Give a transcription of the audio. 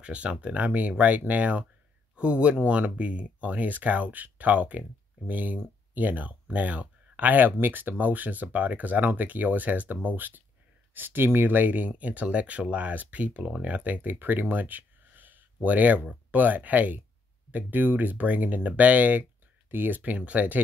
Or something. I mean, right now, who wouldn't want to be on his couch talking? I mean, you know, now I have mixed emotions about it because I don't think he always has the most stimulating, intellectualized people on there. I think they pretty much whatever. But hey, the dude is bringing in the bag. The ESPN